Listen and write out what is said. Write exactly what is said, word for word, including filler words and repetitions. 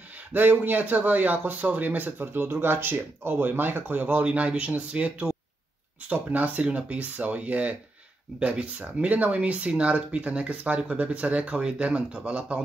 Da je ugnjetava, iako svo vrijeme se tvrdilo drugačije. Ovo je majka koja voli najviše na svijetu. Stop nasilju, napisao je Bebica. Miljana u emisiji Narod pita neke stvari koje Bebica rekao je demantovala, pa.